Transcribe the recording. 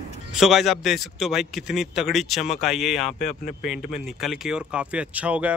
So guys आप देख सकते हो भाई कितनी तगड़ी चमक आई है यहाँ पे अपने पेंट में निकल के, और काफ़ी अच्छा हो गया।